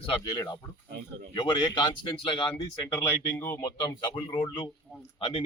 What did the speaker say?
సాబ్ చేయలేడు అప్పుడు? ఎవరు ఏ కాన్స్టిట్యున్సీ లో కాంది సెంటర్ లైటింగ్ మొత్తం డబుల్ రోడ్లు అన్ని.